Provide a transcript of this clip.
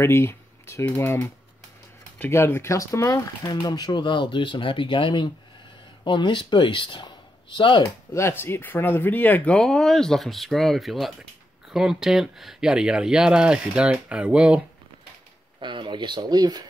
Ready to go to the customer, and I'm sure they'll do some happy gaming on this beast. So that's it for another video, guys. Like and subscribe if you like the content, yada yada yada. If you don't, oh well. I guess I'll live.